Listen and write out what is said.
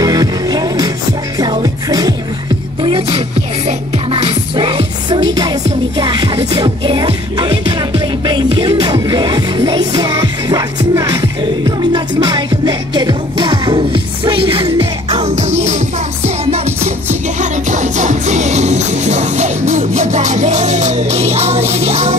Hey, chocolate cream 보여줄게 새까만 swag. 손이 가요 손이 가 하루 종일. 어딜 가나 bling bling you know it. Laser rock tonight. 고민하지 말고 내게로 와. Swing하는 내 엉덩이 밤새 너를 춤추게 하는 건전지. Hey, move your body. 이리 on 이리 on.